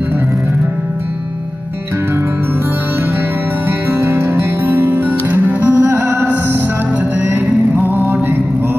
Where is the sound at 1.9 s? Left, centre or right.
Right.